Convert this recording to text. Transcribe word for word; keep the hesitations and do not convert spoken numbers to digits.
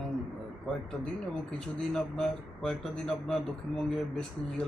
কয়েকটা দিন এবং কিছুদিন আপনার কয়েকটা দিন আপনার দক্ষিণবঙ্গে বেশ কিছু জেলা।